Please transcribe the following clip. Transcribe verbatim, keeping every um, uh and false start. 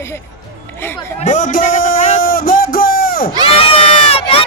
ಬೇಕೇ ಬೇಕು.